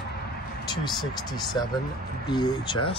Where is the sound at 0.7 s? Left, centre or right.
Centre.